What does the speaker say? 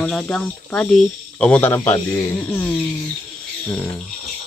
Ladang padi. Oh, mau tanam padi.